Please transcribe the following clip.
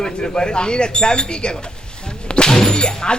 வச்சிருப்பாரு. நீ தம்பி கேட்க. அது.